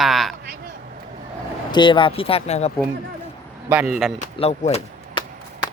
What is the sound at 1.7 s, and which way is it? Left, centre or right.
Speech, centre.